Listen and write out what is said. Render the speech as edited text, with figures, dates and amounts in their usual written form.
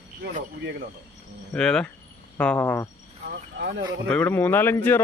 ഇതുണ്ടോ ഊരിയേക്കുന്നുണ്ടോ? ഏതാ? ആ, അപ്പോൾ ഇവിടെ മൂന്നാലഞ്ച്.